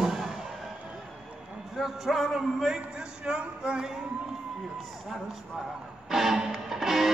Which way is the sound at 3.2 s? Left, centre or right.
Centre.